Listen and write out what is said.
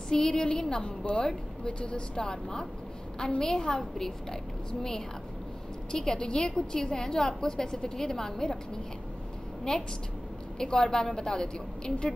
Serially numbered, which is a star mark, and may have brief titles, may have. ठीक है, तो ये कुछ चीज़ें हैं जो आपको स्पेसिफिकली दिमाग में रखनी है। नेक्स्ट एक और बार मैं बता देती हूँ।